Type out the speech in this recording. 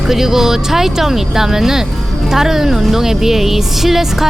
그리고 차이점이 있다면은 다른 운동에 비해 이 실내.